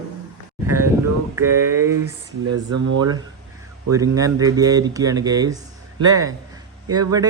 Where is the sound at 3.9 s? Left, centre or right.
Centre.